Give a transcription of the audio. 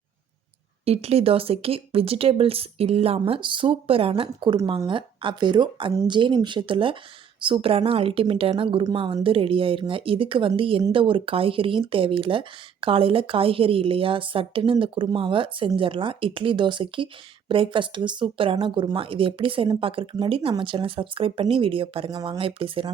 இட்லி தோசைக்கு வெஜிடபிள்ஸ் இல்லாமல் சூப்பரான குருமாங்க. வெறும் 5 நிமிஷத்தில் சூப்பரான அல்டிமேட்டான குருமா வந்து ரெடி ஆயிருங்க. இதுக்கு வந்து எந்த ஒரு காய்கறியும் தேவையில்லை. காலையில் காய்கறி இல்லையா, சட்டுன்னு இந்த குருமாவை செஞ்சிடலாம். இட்லி தோசைக்கு பிரேக்ஃபாஸ்ட்டுக்கு சூப்பரான குருமா. இது எப்படி செய்யணும் பார்க்குறதுக்கு முன்னாடி நம்ம சேனல் சப்ஸ்கிரைப் பண்ணி வீடியோ பாருங்கள். வாங்க எப்படி செய்யலாம்.